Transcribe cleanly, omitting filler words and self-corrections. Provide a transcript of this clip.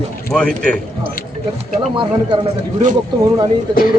मोहिते. तर त्याला मारहाण करण्यात आली व्हिडिओ बघतो म्हणून आणि त्याच्या.